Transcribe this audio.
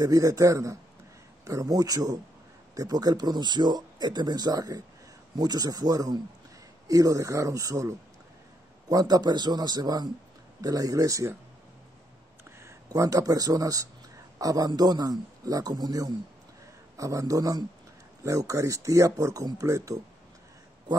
De vida eterna. Pero muchos, después que él pronunció este mensaje, muchos se fueron y lo dejaron solo. ¿Cuántas personas se van de la iglesia? ¿Cuántas personas abandonan la comunión? Abandonan la Eucaristía por completo.